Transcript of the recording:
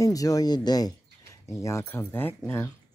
Enjoy your day. And y'all come back now.